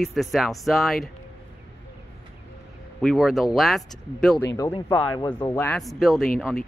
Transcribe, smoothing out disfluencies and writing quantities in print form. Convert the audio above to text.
The south side. We were the last building, Building 5 was the last building on the